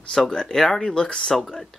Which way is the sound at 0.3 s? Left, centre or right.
Centre.